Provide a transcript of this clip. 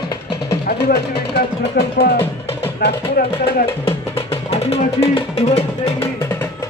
आदिवासी विकास प्रकल्प नागपूर अंतर्गत आदिवासी जीवनशैली.